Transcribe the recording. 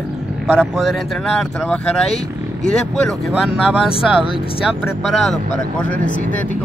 Para poder entrenar, trabajar ahí, y después los que van avanzados y que se han preparado para correr en sintético.